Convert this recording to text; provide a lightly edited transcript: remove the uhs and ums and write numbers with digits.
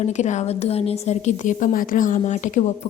రావద్దు అనేసరికి దీప మాత్రం ఆ మాటకి ఒప్పుకోదు.